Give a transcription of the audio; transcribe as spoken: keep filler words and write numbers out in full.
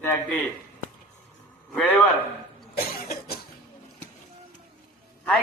ते अगदी वेळेवर.